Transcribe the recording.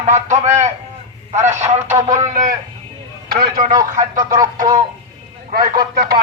মাধ্যমে তারা স্বল্প মূল্যে প্রয়োজনীয় খাদ্যদ্রব্য ক্রয় করতে পারে।